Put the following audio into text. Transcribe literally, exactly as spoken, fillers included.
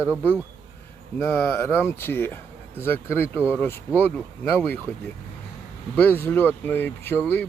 Робив на рамці закритого розплоду на виході. Без льотної пчоли.